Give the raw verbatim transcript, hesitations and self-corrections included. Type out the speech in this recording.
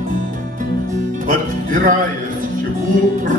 Подпирая щеку.